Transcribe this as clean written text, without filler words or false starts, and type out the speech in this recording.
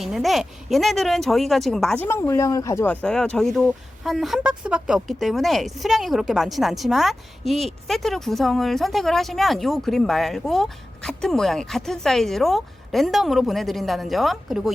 있는데 얘네들은 저희가 지금 마지막 물량을 가져왔어요. 저희도 한 박스밖에 없기 때문에 수량이 그렇게 많진 않지만 이 세트를 구성을 선택을 하시면 요 그림 말고 같은 모양의 같은 사이즈로 랜덤으로 보내드린다는 점, 그리고.